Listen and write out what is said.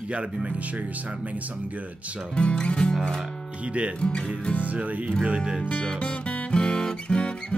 You got to be making sure you're making something good. So he did. He really did. So.